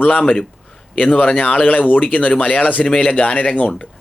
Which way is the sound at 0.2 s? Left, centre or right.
Left.